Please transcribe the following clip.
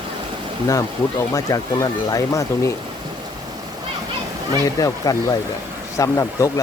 น้ำผุดออกมาจากตรงนั้นไหลมาตรงนี้ มาเฮ็ดแนวกั้นไว้ก็ส่ำน้ำตกแล้ว